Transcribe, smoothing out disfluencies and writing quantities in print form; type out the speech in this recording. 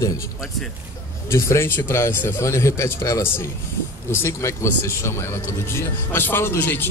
Denis? Pode ser. De frente para a Estefânia, repete para ela assim. Não sei como é que você chama ela todo dia, mas fala do jeitinho.